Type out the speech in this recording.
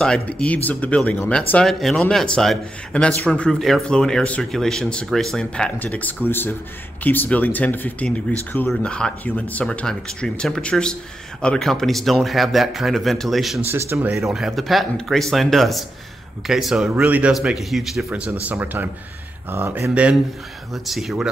Side, the eaves of the building on that side and on that side, and that's for improved airflow and air circulation. So Graceland patented exclusive, keeps the building 10 to 15 degrees cooler in the hot, humid summertime extreme temperatures. Other companies don't have that kind of ventilation system. They don't have the patent. Graceland does. Okay, so it really does make a huge difference in the summertime. And then let's see here, what